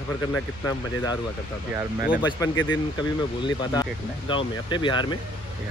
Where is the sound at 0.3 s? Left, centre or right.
Centre.